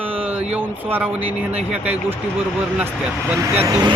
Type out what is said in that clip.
येऊन चोरावणे नेणं ह्या काही गोष्टी बरोबर नसतात, पण त्या.